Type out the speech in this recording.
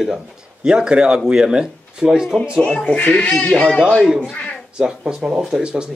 Dann? Jak reagujemy? Vielleicht kommt so ein Prophet wie hier Haggai und sagt, pass mal auf, da ist was nicht.